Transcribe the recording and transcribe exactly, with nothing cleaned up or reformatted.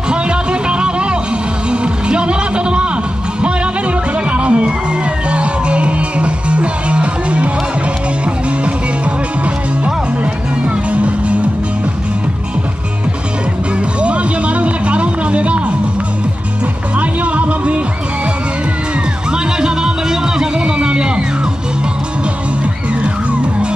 Khoira te kara bo. Yo bola to toma. Khoira ke niro te kara bo. Manje maro gele karom ramega. Ainyo hablam bi. Manja sama meriyo na sago mamram yo.